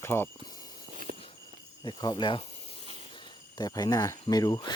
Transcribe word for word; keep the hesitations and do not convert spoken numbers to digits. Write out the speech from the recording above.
ครอบ ได้ครอบแล้ว แต่ภายหน้าไม่รู้